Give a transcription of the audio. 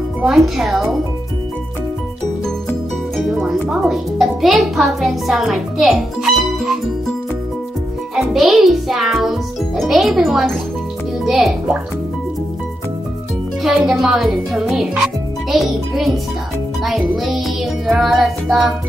One tail and one body. The big puffins sound like this. And baby sounds, the baby ones do this. Turn them on to come here. They eat green stuff, like leaves or all that stuff.